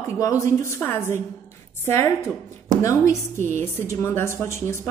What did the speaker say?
Igual os índios fazem, certo? Não esqueça de mandar as fotinhas.